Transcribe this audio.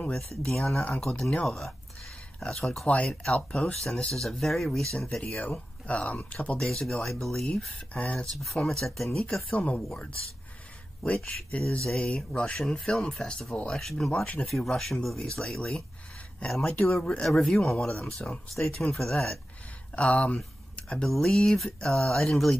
With Diana Ankudinova. It's called Quiet Outpost, and this is a very recent video, a couple days ago, I believe, and it's a performance at the Nika Film Awards, which is a Russian film festival. I've actually been watching a few Russian movies lately, and I might do a review on one of them, so stay tuned for that. I believe I didn't really